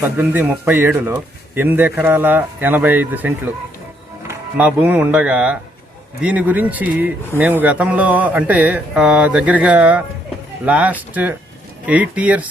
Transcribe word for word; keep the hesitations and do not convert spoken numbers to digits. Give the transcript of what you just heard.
పద్దెనిమిది ముప్పై ఏడులో ఎనిమిది ఎకరాల ఎనభై ఐదు సెంట్లు మా భూమి ఉండగా, దీని గురించి మేము గతంలో అంటే ఆ, దగ్గరగా last eight years.